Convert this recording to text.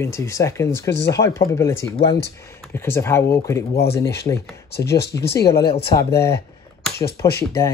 In 2 seconds, because there's a high probability it won't because of how awkward it was initially. So just, you can see you got a little tab there, just push it down.